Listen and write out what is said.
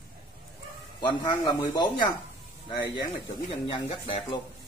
Hoành thân là 14 nha. Đây dáng là chuẩn nhân nhân rất đẹp luôn.